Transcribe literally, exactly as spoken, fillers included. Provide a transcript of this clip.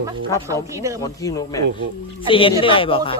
ครับผม ที่เดิม คนที่ลูกแม่ สิเห็นเรื่อยบ่ค่ะ